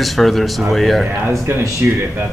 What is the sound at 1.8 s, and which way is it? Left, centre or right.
Speech, right.